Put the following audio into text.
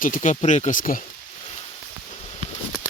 То така приказка.